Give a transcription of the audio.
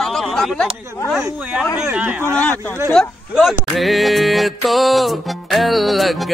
रे तो।